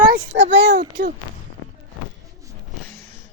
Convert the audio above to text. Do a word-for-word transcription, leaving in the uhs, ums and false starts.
Başla ben otur.